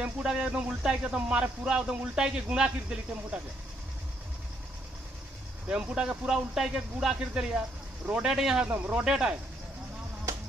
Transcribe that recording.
टेम्पूटाके एकदम उल्टाई के एकदम मारे पूरा एकदम उल्टाई के गुणा कर दिली। टेम्पूटाके पूरा उल्टाई के गुड़ा कर दिली यार। रोडेट यहाँ एकदम रोडेट है।